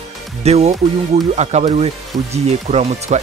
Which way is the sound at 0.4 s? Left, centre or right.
Right.